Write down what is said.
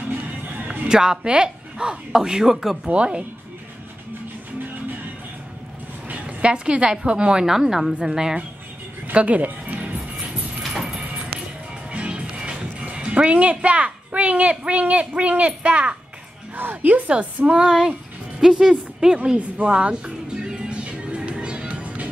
Drop it. Oh, you're a good boy. That's because I put more num-nums in there. Go get it. Bring it back. Bring it, bring it, bring it back. You so smart. This is Bentley's vlog.